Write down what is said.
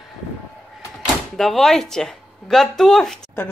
Давайте, готовьте. Так.